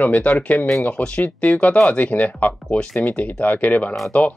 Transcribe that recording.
のメタル券面が欲しいっていう方は、ぜひね、発行してみていただければなと。